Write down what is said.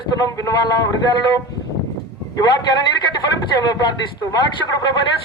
విన్న వాళ్ళ హృదయాలలో ఈ వాక్యాన్ని నీరు కట్టి ఫలింపు చేయమని ప్రార్థిస్తూ మా రక్షకుడు ప్రభువైన.